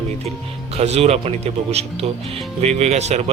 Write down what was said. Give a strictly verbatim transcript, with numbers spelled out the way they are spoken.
मिळतील. खजूर आपण इथे बघू शकतो. वेगवेगळ्या सरबत.